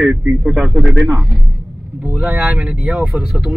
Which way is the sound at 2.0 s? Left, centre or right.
Right.